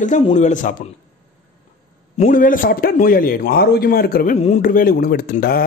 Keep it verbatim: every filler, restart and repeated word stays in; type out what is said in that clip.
தான் மூணு வேளை சாப்பிடணும். மூணு வேளை சாப்பிட்டா நோயாளி ஆகிடும். ஆரோக்கியமாக இருக்கிறவன் மூன்று வேளை உணவு எடுத்துட்டா.